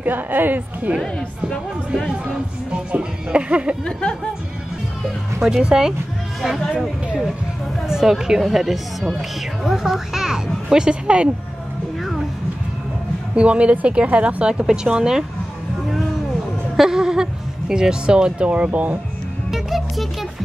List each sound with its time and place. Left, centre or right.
0.0 s speech: right
2.0 s speech: centre
3.8 s speech: centre
5.4 s a child's voice: centre
7.9 s a child's voice: centre
13.3 s a child's voice: centre
16.7 s speech: centre; by 18.9 s right
19.5 s music: centre